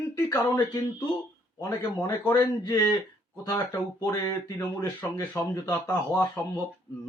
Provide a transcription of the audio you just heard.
তিনটি কারণে কিন্তু অনেকে মনে করেন যে কোথাও একটা উপরে তৃণমূলের সঙ্গে সমঝোতা তা হওয়া সম্ভব।